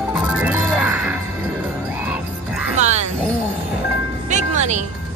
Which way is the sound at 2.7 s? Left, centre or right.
Right.